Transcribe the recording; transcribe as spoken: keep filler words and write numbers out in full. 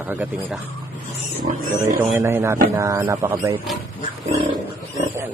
Kagating ka. Pero itong inahin natin na napakabait.